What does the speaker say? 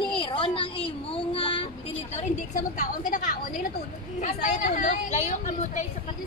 Ron ang imo nga tinidor, hindi sa magkaon, kada kaon, ay natulog. Sa tulog. Layo kamo tay sa.